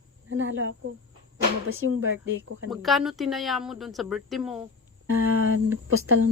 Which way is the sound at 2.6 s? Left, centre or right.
Centre.